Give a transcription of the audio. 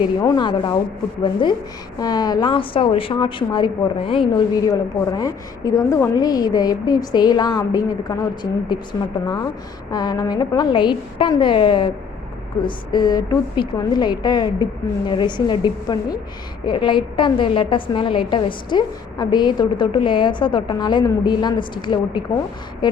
தெரியும். நான் அதோட அவுட்புட் வந்து லாஸ்ட்டாக ஒரு ஷார்ட்ஸ் மாதிரி போடுறேன், இன்னொரு வீடியோவில் போடுறேன். இது வந்து ஒன்லி இதை எப்படி செய்யலாம் அப்படிங்கிறதுக்கான ஒரு சின்ன டிப்ஸ் மட்டும்தான். நம்ம என்ன பண்ணலாம், லைட்டாக அந்த டூத்பிக் வந்து லைட்டாக ரெசினில் டிப் பண்ணி லைட்டாக அந்த லெட்டர்ஸ் மேலே லைட்டாக வச்சுட்டு அப்படியே தொட்டு தொட்டு லேசாக தொட்டனாலே அந்த முடியெல்லாம் அந்த ஸ்டிக்கில் ஒட்டிக்கும்.